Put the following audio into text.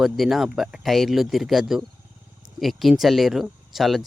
వద్దిన టైర్లు తిరగదు, ఎక్కించలేరు. చాలా.